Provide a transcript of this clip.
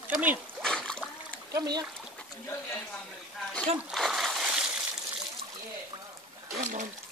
Come here. Come here. Come. Come on.